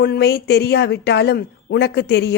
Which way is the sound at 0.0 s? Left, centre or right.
Left.